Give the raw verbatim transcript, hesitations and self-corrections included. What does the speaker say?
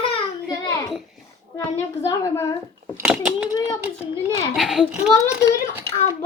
Dene. Annem kızar bana. Sen niye böyle yapıyorsun Dene? Vallahi döverim.